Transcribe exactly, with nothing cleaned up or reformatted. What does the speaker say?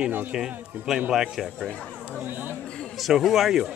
Okay, you're playing blackjack, right? So who are you?